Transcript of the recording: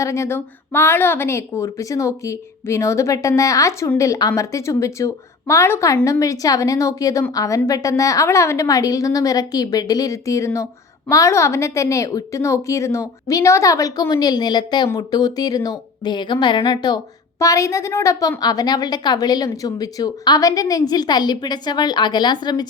നിറഞ്ഞതും മാളു അവനെ കൂർപ്പിച്ചു നോക്കി. വിനോദ് പെട്ടെന്ന് ആ ചുണ്ടിൽ അമർത്തി ചുംബിച്ചു. മാളു കണ്ണും മിഴിച്ച് അവനെ നോക്കിയതും അവൻ പെട്ടെന്ന് അവൾ അവന്റെ മടിയിൽ നിന്നും ഇറക്കി ബെഡിലിരുത്തിയിരുന്നു. മാളു അവനെ തന്നെ ഉറ്റുനോക്കിയിരുന്നു. വിനോദ് അവൾക്ക് മുന്നിൽ നിലത്ത് മുട്ടുകുത്തിയിരുന്നു. വേഗം വരണട്ടോ പറയുന്നതിനോടൊപ്പം അവൻ അവളുടെ കവിളിലും ചുംബിച്ചു. അവന്റെ നെഞ്ചിൽ തല്ലിപ്പിടച്ചവൾ അകലാൻ ശ്രമിച്ചു.